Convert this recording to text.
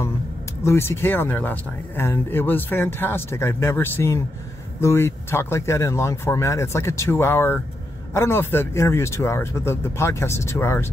Louis C.K. on there last night, and it was fantastic. I've never seen Louis talk like that in long format. It's like a 2-hour, I don't know if the interview is 2 hours, but the podcast is 2 hours.